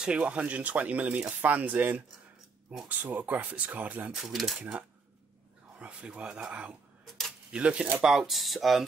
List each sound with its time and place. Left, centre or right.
0.0 s speech: right
4.1 s speech: centre
4.6 s speech: right
7.1 s a sound: centre
7.5 s speech: right
8.0 s speech: centre